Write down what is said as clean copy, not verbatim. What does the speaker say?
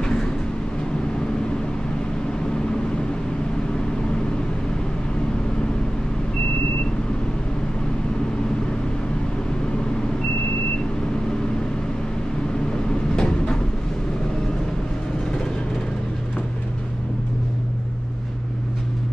(no speech)